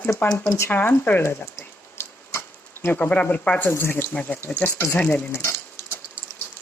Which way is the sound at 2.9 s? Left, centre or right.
Left.